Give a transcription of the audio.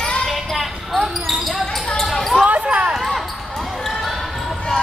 過場。